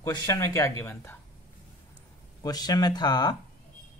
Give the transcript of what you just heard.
Question में क्या given था? क्वेश्चन में था।